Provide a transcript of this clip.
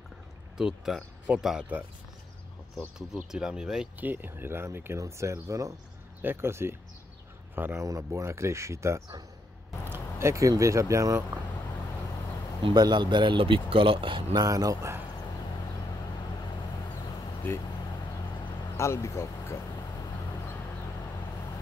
Tutta potata, ho tolto tutti i rami vecchi, i rami che non servono, e così farà una buona crescita. E qui invece abbiamo un bell'alberello piccolo, nano, di albicocca.